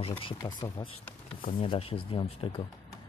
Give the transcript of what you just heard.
Może przypasować, tylko nie da się zdjąć tego.